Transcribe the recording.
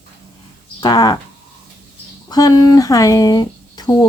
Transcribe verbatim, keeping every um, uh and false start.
กะ เพิ่นให้ถูก